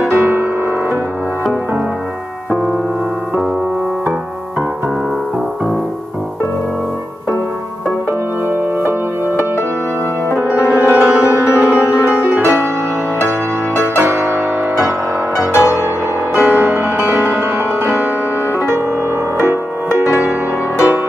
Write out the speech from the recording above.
(no speech)